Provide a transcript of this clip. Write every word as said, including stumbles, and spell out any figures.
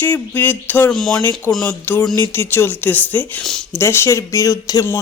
বৃদ্ধর মনে কোনো দুর্নীতি চলতেছে, দেশের বিরুদ্ধে।